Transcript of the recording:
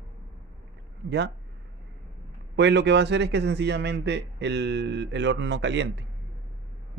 ¿Ya? Pues lo que va a hacer es que sencillamente el horno no caliente.